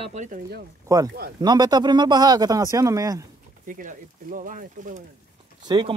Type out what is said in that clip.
¿Cuál? No, hombre, esta primera bajada que están haciendo, Miguel. Sí, que primero bajan, después. Sí, como.